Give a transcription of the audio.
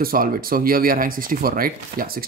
To solve it. So here we are having 64, right? Yeah, 64.